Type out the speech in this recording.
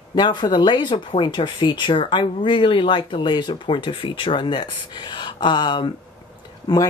Now for the laser pointer feature, I really like the laser pointer feature on this. My